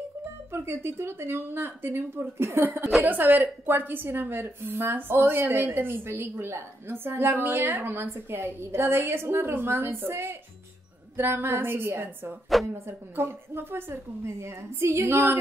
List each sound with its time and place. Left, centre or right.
0.5 s a woman's voice: right
3.1 s a woman's voice: right